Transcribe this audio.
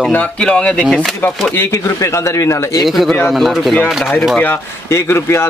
नाक की लौंग है, देखिए सिर्फ आपको 1-1 रुपये के अंदर भी ना 1 रुपया, 2 रुपया, 2.5 रुपया, 1 रुपया।